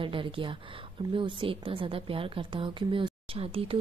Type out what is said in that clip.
डर गया और मैं उससे इतना ज़्यादा प्यार करता हूँ कि मैं शादी तो।